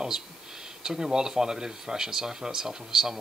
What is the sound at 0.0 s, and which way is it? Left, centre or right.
Speech, centre.